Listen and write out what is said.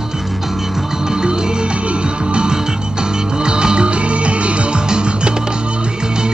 (no speech)